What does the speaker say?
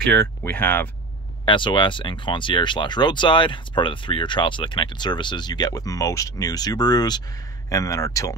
Here we have SOS and concierge slash roadside. It's part of the 3-year trial to the connected services you get with most new Subarus. And then our tilt.